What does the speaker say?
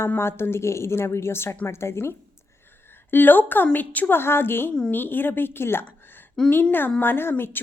ಮಾತೊಂದಿಗೆ ಈ ದಿನ video start ಮಾಡ್ತಾ ಇದ್ದೀನಿ. ಲೋಕ ಮೆಚ್ಚುವ ಹಾಗೆ ನೀ ಇರಬೇಕಿಲ್ಲ, ನಿನ್ನ ಮನ ಮೆಚ್ಚುವ.